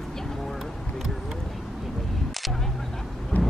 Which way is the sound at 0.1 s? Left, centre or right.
Centre.